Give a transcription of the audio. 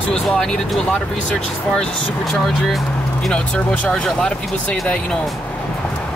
As well, I need to do a lot of research as far as the supercharger, you know, turbocharger. A lot of people say that, you know,